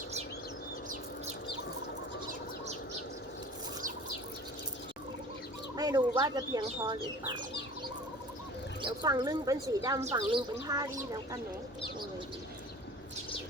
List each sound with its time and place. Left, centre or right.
5.7 s speech: centre
8.8 s speech: centre